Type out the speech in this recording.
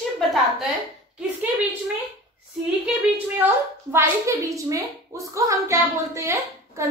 बताता है किसके बीच में, C के बीच में और Y के बीच में, उसको हम क्या बोलते हैं?